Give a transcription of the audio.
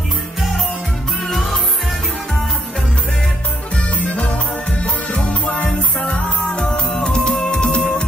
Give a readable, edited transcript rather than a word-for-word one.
Quintero, lo de una camioneta y voy con rumbo a El Salado.